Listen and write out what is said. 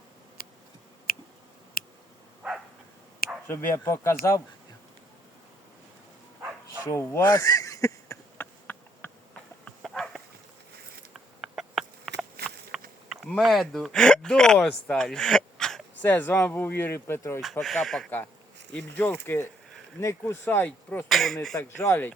Щоб я показав, що у вас меду досталь. Все, з вами був Юрій Петрович. Пока-пока. І бджолки не кусають, просто вони так жалять.